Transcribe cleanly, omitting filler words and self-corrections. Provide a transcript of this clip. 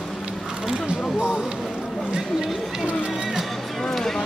완전 노란 거 아니고. 네.